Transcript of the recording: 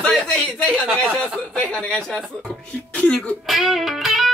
それぜひぜひお願いします。ぜひお願いします。ひき肉。